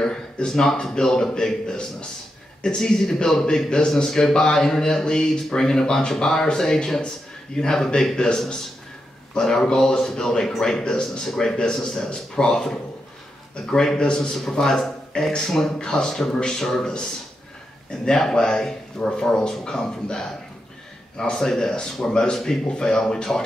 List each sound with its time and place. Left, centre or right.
0.0 s a man's voice: centre
14.3 s speech: centre